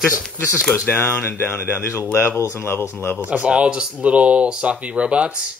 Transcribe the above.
This just goes down and down and down. These are levels and levels and levels of all just little Sofvie robots.